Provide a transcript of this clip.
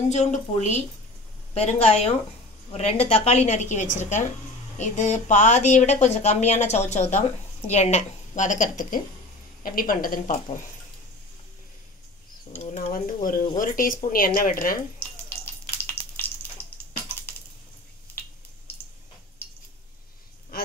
கொஞ்சோண்டு புளி, பெருங்காயம், ஒரு 2 தக்காளி நறுக்கி வச்சுருக்கேன். இது பாதியை விட கொஞ்சம் கம்மியான சவுச்சவ் தான். எண்ணெய் வதக்கிறதுக்கு எப்படி பண்ணுறதுன்னு பார்ப்போம். ஸோ நான் வந்து ஒரு டீஸ்பூன் எண்ணெய் விடுறேன்.